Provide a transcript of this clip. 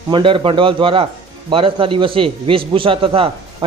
મંડળ ભંડોળ દ્વારા બારસના દિવસે વેશભૂષા તથા.